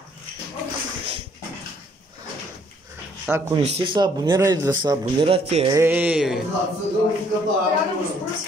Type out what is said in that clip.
Ако не сте се абонирали, да се абонирате, ей! Трябва да го спра.